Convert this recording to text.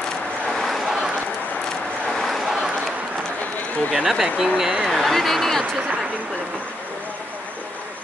हो गया ना, पैकिंग है। अरे नहीं नहीं, अच्छे से पैकिंग करेंगे।